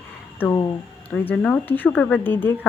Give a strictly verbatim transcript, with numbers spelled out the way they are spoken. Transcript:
তো ওই জন্য টিস্যু পেপার দিয়ে দিয়ে।